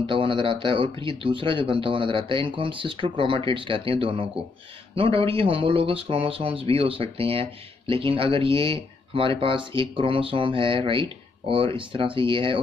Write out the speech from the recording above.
बनता हुआ नज़र आता है और फिर ये दूसरा जो बनता हुआ नज़र आता है, इनको हम सिस्टर क्रोमेटिड्स कहते हैं दोनों को। नो डाउट ये होमोलोगस क्रोमोसोम्स भी हो सकते हैं, लेकिन अगर ये हमारे पास एक क्रोमोसोम है, राइट, और इस तरह से ये है।